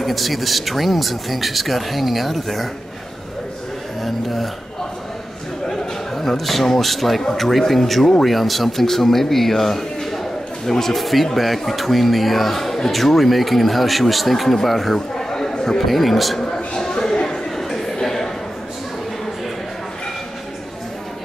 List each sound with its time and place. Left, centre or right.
0.0 s speech: centre
4.0 s speech: centre
5.7 s a man's voice: centre
15.0 s chatter: centre
15.8 s speech: centre
16.3 s a sound: centre